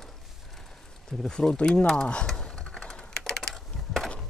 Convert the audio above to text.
というわけでフロントインナー。